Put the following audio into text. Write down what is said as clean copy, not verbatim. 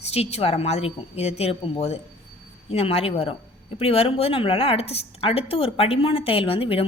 Stitch வர மாதிரி இருக்கும். இதை திருப்பும்போது இந்த மாதிரி வரும். இப்படி வரும்போது நம்மளால் அடுத்து ஒரு படிமான தையல் வந்து விட.